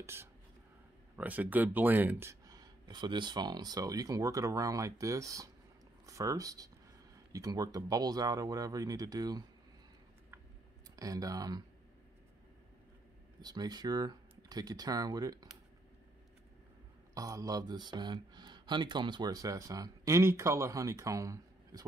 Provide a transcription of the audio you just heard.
Right, it's a good blend for this phone. So you can work it around like this first. You can work the bubbles out or whatever you need to do. And just make sure you take your time with it. Oh, I love this, man. Honeycomb is where it's at, son. Any color honeycomb is